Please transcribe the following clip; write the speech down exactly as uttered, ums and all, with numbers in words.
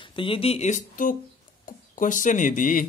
त यदि यस्तो क्वेसन यदि।